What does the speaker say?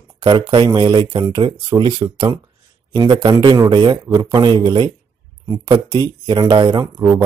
கருக்காய் மயிலை கன்று, சுழி சுத்தம். இந்த கன்றினுடைய விற்பனை விலை 32,000 ரூபாய்.